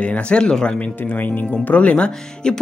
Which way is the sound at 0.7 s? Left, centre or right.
Left.